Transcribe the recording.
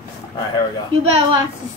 All right, here we go. You better watch this.